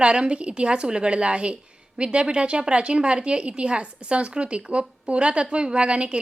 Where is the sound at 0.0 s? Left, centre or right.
Right.